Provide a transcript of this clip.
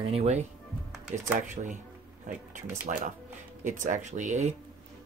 Anyway, it's actually, like, turn this light off. It's actually a